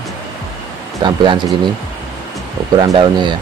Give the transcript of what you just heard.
Tampilan segini ukuran daunnya ya.